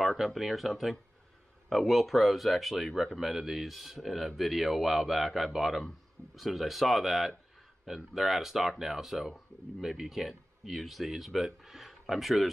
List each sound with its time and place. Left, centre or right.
0.2 s speech: centre